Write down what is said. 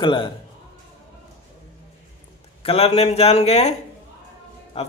Colour, colour name जान गए। अब।